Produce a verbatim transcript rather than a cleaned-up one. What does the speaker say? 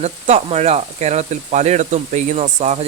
കനത്ത മഴ കേരളത്തിൽ പലയിടത്തും പെയ്യുന്ന സാഹചര്യം.